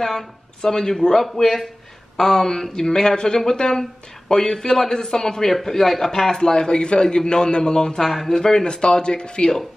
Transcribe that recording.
Someone you grew up with, you may have children with them, or you feel like this is someone from your, like, a past life, like you feel like you've known them a long time. There's a very nostalgic feel.